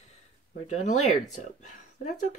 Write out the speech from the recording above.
We're doing a layered soap, but that's okay.